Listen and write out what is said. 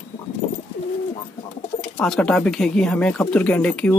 आज का टॉपिक है कि हमें कबूतर के अंडे क्यों